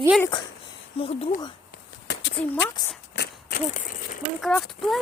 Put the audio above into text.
Велик мого друга. Цей Макс. Майнкрафт Плей.